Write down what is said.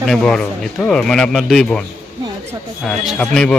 আপনি বড়, এই তো, মানে আপনার দুই বোন। হ্যাঁ, ছোট। আচ্ছা, আপনি।